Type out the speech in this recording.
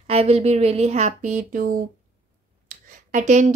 I will be really happy to attend.